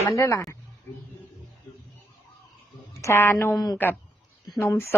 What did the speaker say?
มันเด้อล่ะ ชานมกับนมส